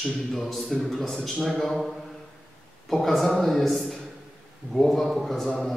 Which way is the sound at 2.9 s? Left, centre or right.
Centre.